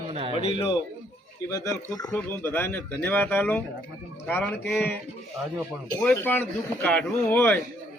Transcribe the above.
વડીલો, એ બદલ ખૂબ ખૂબ હું બધાને ધન્યવાદ આલું, કારણ કે કોઈ પણ દુઃખ કાઢવું હોય.